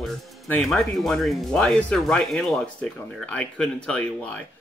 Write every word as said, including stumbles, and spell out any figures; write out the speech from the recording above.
Now you might be wondering, why is the right analog stick on there? I couldn't tell you why.